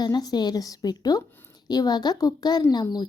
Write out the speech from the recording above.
ಸೇರಿಸ್ಬಿಟ್ಟು ಇವಾಗ ಕುಕ್ಕರ್ನ.